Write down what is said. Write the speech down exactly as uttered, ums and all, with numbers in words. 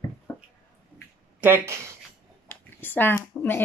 Kijk. Isa, may.